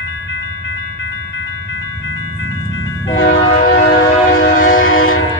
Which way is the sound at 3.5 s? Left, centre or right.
Left.